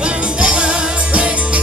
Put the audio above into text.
Will never break.